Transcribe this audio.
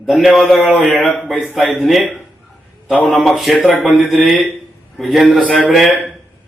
ಧನ್ಯವಾದಗಳು ಹೇಳಕ್ ಬಯಸ್ತಾ ಇದ್ದೀನಿ. ತಾವು ನಮ್ಮ ಕ್ಷೇತ್ರಕ್ಕೆ ಬಂದಿದ್ರಿ ವಿಜೇಂದ್ರ ಸಾಹೇಬ್ರೆ.